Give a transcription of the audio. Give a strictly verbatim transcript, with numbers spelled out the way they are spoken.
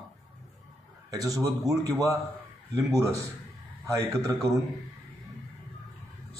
याच्यासोबत गूळ किंवा लिंबू रस हा एकत्र करून.